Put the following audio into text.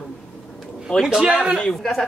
Ou então navio.